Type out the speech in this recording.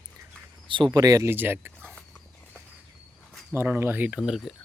Super early jack. மரம் நல்லா heat வந்திருக்கு.